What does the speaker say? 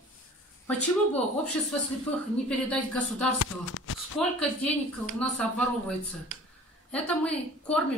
Почему бы общество слепых не передать государству? Сколько денег у нас обворовывается? Это мы кормим.